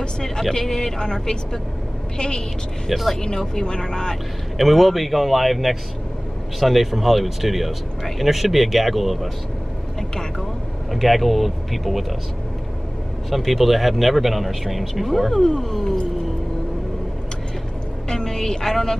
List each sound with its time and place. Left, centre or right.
0.4 s speech: centre
4.6 s speech: centre
10.9 s speech: centre
13.3 s speech: centre
15.3 s speech: centre
18.0 s speech: centre